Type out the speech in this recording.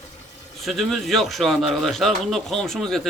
Sütümüz yok şu anda arkadaşlar. Bunu da komşumuz getirdi.